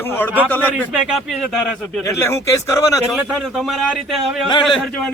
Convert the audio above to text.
હું અડધો કલાક રિસ્પેક્ટ આપીએ છીએ ધારાસભ્ય એટલે હું કેસ કરવાના છો? એટલે તમારે આ રીતે હવે ના, સર્જવાની.